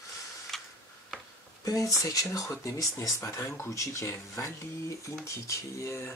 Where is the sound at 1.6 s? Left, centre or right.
Left.